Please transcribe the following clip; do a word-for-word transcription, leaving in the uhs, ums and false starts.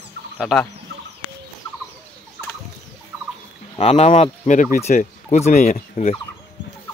टाटा। आना मत मेरे पीछे, कुछ नहीं है। देख।